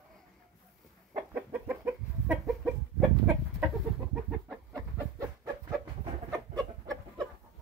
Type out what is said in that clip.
(no speech)